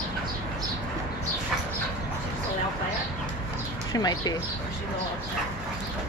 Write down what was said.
She's still out there? She might be. She's all upset.